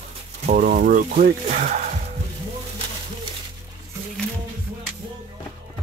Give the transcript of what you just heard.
Hold on real quick.